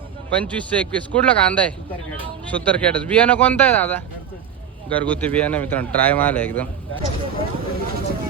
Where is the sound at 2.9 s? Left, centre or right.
Centre.